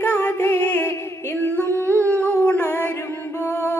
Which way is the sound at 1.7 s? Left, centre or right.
Right.